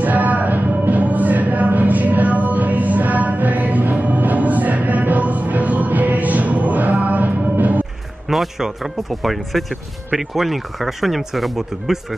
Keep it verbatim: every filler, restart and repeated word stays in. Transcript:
Ну а чё, отработал парень сетик, прикольненько, хорошо немцы работают, быстро.